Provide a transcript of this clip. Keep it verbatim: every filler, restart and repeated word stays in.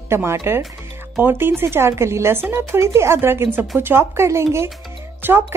टमाटर और तीन से चार कली लहसुन और थोड़ी सी अदरक, इन सबको चॉप कर लेंगे। चॉप।